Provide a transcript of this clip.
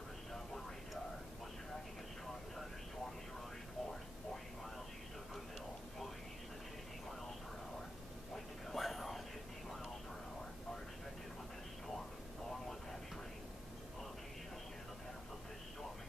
Doppler radar was tracking a strong thunderstorm near Rocheport, or 8 miles east of Boonville, moving east at 50 miles per hour. Wind gusts up to 50 miles per hour are expected with this storm, along with heavy rain. Locations near the path of this storm.